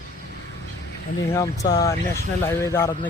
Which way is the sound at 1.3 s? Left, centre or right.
Centre.